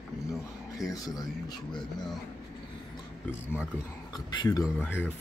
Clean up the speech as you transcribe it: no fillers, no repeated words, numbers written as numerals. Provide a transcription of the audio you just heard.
You know, headset I use right now. This is my computer I have.